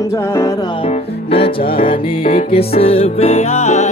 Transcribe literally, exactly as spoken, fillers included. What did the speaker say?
न जाने किस पे।